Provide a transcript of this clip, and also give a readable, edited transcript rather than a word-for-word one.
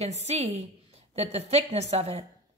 Can see that the thickness of it.